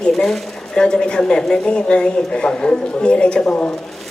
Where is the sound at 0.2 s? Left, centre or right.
Centre.